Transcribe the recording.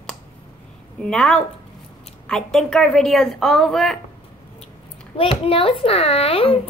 Now, I think our video's over. Wait, no, it's not.